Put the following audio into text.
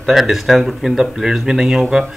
है, distance between the plates भी नहीं होगा।